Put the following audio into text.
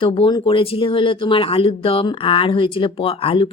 তো বোন করেছিল হলো তোমার আলুর দম, আর হয়েছিল আলু।